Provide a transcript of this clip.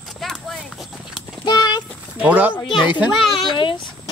That way. Hold up, Nathan. Ways?